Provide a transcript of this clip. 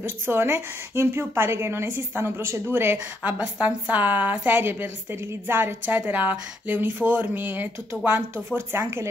Persone. In più pare che non esistano procedure abbastanza serie per sterilizzare, eccetera, le uniformi e tutto quanto, forse anche le